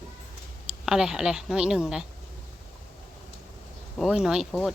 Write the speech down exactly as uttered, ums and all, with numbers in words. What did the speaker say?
เอาเลยเอาเลยน้อยหนึ่งเลย โอ้ยน้อยโพด.